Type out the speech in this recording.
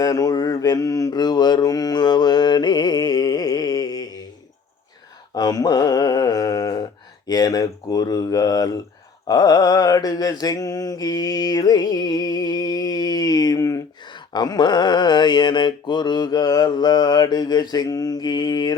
வென்று வரும் அவனே. அம்மா எனக்கொரு கால் ஆடுக செங்கீரை, அம்மா எனக்கொரு கால் ஆடுக செங்கீரை.